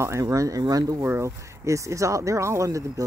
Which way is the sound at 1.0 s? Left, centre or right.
Right.